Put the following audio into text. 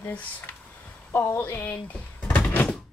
This all in.